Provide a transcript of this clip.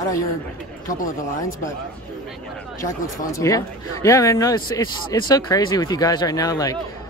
I hear a couple of the lines, but track looks fun so far. Yeah, man. No, it's so crazy with you guys right now. Like,